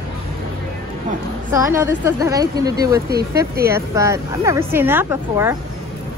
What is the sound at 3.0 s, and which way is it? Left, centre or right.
Speech, right.